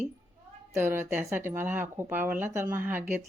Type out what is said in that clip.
तर त्यासाठी मला हा खूप आवडला, तर मग हा घेतला.